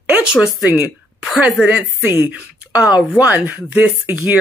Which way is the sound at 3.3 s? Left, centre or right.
Right.